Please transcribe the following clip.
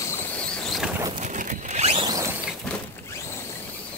(no speech)